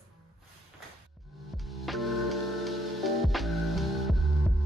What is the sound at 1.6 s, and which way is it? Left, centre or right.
Music, centre.